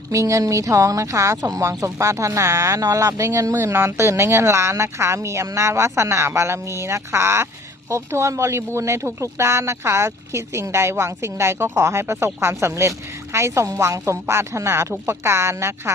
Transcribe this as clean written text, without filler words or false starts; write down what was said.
มีเงินมีทองนะคะ สมหวังสมปรารถนานอนหลับได้เงินหมื่นนอนตื่นได้เงินล้านนะคะ มีอำนาจวาสนาบารมีนะคะครบถ้วนบริบูรณ์ในทุกๆด้านนะคะ คิดสิ่งใดหวังสิ่งใดก็ขอให้ประสบความสำเร็จ ให้สมหวังสมปรารถนาทุกประการนะคะ